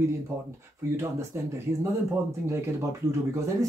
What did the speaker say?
Really important for you to understand that. Here's another important thing that I get about Pluto, because that is